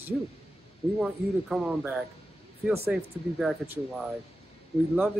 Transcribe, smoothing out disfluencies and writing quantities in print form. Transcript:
You. We want you to come on back. Feel safe to be back at your Y. We love